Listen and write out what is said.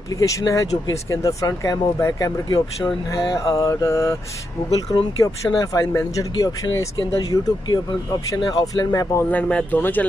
Application है जो कि इसके अंदर फ्रंट कैमरा और बैक कैमरा की ऑप्शन है और गूगल क्रोम की ऑप्शन है, फाइल मैनेजर की ऑप्शन है, इसके अंदर यूट्यूब की ऑप्शन है, offline map online map दोनों चलने।